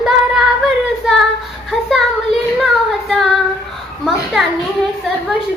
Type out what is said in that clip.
दारावर हसा, हसा मुलींनो हसा. मग त्यांनी हे सर्व.